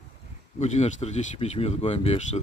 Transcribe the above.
Godzinę 45 minut gołębie jeszcze